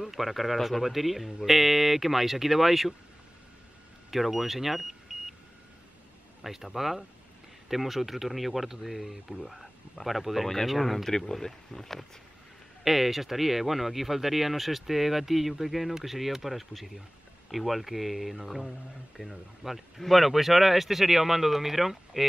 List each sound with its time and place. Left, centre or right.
0.0 s speech: centre
4.1 s speech: centre
6.4 s speech: centre
11.1 s speech: centre
12.8 s speech: centre